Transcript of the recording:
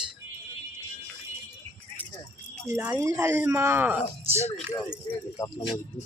লাল লাল মাছ। কাতলা মাছ।